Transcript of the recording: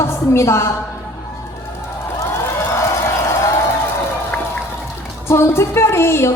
습니다. 전 특별히.